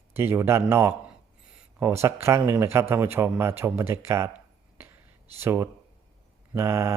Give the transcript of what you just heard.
ที่อยู่ด้านนอก โอ้สักครั้งหนึ่งนะครับท่านผู้ชมมาชมบรรยากาศ สูตร